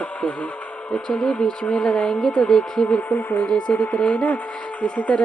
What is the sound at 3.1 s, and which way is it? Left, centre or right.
Speech, left.